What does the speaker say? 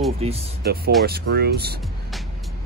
Move the four screws.